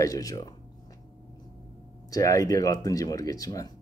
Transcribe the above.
제 아이디어가 어떤지 모르겠지만.